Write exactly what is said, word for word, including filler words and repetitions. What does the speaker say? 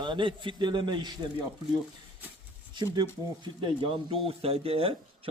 Yani filtreleme işlemi yapılıyor. Şimdi bu filtre yandı olsaydı eğer.